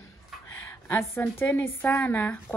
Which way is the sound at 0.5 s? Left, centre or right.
Left.